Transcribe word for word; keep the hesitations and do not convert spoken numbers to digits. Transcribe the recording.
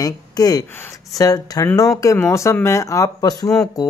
कि ठंडों के मौसम में आप पशुओं को।